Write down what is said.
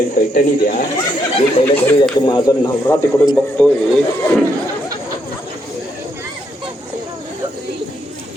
पैठणी द्या, मी पहिले घरी जातो, माझा नवरा तिकडून बघतोय.